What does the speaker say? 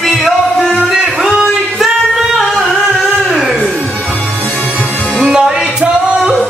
を振り向いてる。泣いた。